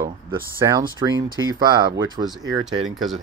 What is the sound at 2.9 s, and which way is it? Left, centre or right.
Speech, centre.